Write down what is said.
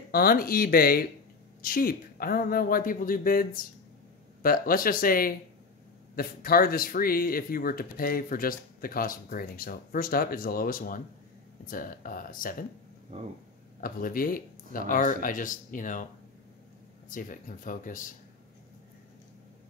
On eBay, cheap. I don't know why people do bids, but let's just say the card is free if you were to pay for just the cost of grading. So first up is the lowest one. It's a 7. Oh. Obliviate. The art, I just, you know, let's see if it can focus.